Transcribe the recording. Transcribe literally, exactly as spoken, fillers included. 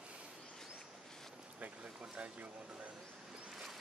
Like, like what that you want to learn.